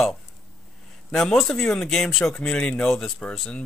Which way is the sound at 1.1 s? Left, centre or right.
Centre.